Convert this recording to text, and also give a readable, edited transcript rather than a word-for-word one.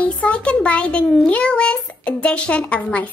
So I can buy the newest edition of my